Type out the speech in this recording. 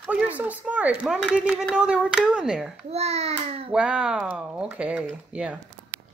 Oh, you're so smart. Mommy didn't even know there were two in there. Wow. Wow. Okay. Yeah.